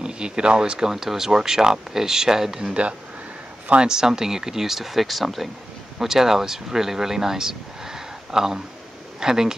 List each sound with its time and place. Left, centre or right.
0.0 s speech: right
2.7 s speech: right
3.8 s speech: centre